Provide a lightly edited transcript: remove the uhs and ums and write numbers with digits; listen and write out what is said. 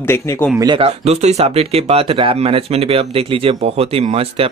देखने को मिलेगा। दोस्तों इस अपडेट के बाद रैम मैनेजमेंट भी आप देख लीजिए बहुत ही मस्त है।